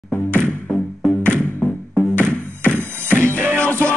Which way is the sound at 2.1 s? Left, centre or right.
Left.